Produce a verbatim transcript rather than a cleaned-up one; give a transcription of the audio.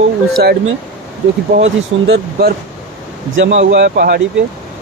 उस साइड में, जो कि बहुत ही सुंदर बर्फ जमा हुआ है पहाड़ी पे।